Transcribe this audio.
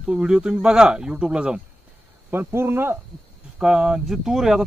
तो व्हिडिओ तुम्ही बघा यूट्यूबला जाऊन. पण पूर्ण जी तूर आहे आता.